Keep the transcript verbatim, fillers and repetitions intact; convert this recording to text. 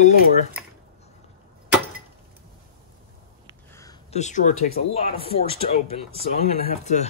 Galore. This drawer takes a lot of force to open, so I'm gonna have to